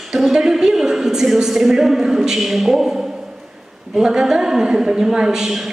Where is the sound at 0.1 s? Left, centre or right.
Centre.